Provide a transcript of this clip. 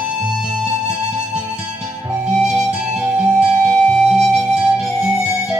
(no speech)